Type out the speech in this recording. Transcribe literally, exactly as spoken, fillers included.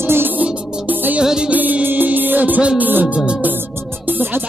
أيها هذه مية ألف من عند.